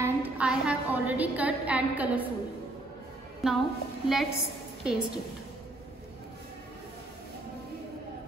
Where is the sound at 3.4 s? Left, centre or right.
Centre.